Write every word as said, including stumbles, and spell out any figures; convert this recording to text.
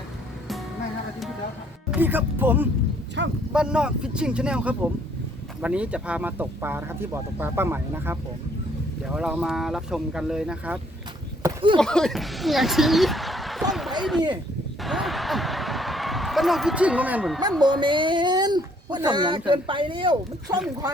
ไม่ครับอาทิตย์ที่แล้วครับนี่ครับผม ช่อง บ้านนอก Fishing Channel ครับผม วันนี้จะพามาตกปลานะครับที่บ่อตกปลาป้าไหมนะครับผม เดี๋ยวเรามารับชมกันเลยนะครับ โอ้ยอย่างชี้ ช่องไปนี่ บ้านนอก Fishing ก็แม่นบ่ มันบ่แม่นมัน ช่องหยัง เกินไปแล้วมันช่องคอย